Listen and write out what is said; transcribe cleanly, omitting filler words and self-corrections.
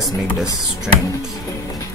Let's make this string.